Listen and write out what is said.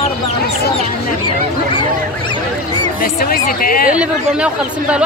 أربعة بالصلاة على النبي. بس وزت إيه اللي ب 450 بقى؟